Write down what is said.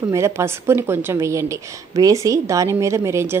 మీద పసుపుని కొంచెం వేయండి. వేసి దాని మీద మీరు ఏం